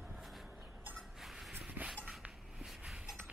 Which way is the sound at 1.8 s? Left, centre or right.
Right.